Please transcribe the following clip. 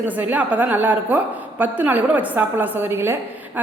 சகோதரிகளே, அப்போ தான் நல்லாயிருக்கும். 10 நாளைக்கு கூட வச்சு சாப்பிட்லாம் சகோதரிகளே.